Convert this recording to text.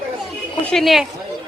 খুশি নে।